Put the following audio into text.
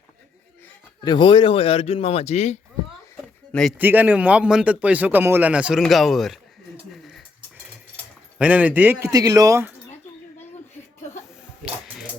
अरे होय रे होय, अर्जुन मामाची नैतिकाने मॉब म्हणतात पैसो कमवला ना सुरुंगावर. होय ना नैतिक? किती किलो?